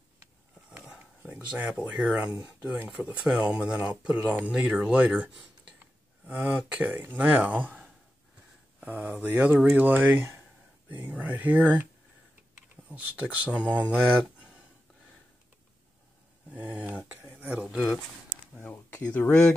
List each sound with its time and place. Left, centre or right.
0.7 s a sound: centre
1.5 s speech: centre
4.6 s speech: centre
12.9 s speech: right
13.5 s speech: left
16.4 s a sound: right
17.6 s speech: centre
18.6 s speech: left